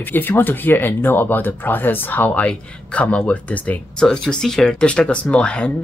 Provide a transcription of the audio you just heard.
If you want to hear and know about the process, how I come up with this thing. So if you see here, there's like a small hand.